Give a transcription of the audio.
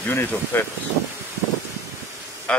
Unity of purpose.